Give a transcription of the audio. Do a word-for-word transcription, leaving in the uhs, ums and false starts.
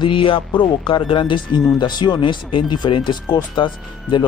Podría provocar grandes inundaciones en diferentes costas de los